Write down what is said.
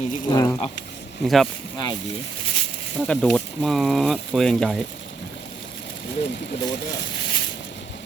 นี่ดีกว่าเอา นี่ครับ ง่ายดี ปลากระโดดมาตัวอย่างใหญ่ เริ่มที่กระโดดแล้ว